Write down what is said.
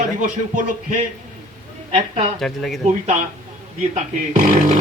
দিবসে উপলক্ষে একটা কবিতা দিয়ে তাকে।